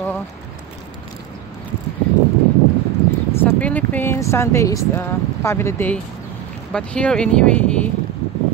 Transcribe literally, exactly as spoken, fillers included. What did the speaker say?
Sa Philippines, Sunday is a family day. But here in U A E,